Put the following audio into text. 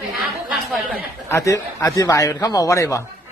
อธิบายเป็นคำบอกว่าได้บ่